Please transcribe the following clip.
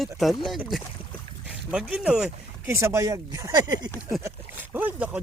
Talaga. Maginaw eh. Kaysa bayag. Uy, nako.